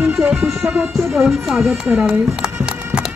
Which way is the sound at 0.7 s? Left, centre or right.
Centre.